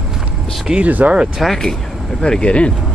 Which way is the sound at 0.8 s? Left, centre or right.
Right.